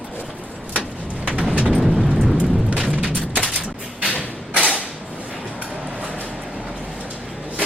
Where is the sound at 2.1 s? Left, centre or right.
Centre.